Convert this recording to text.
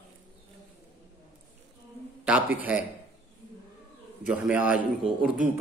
Topic है जो हमें आज इनको उर्दू।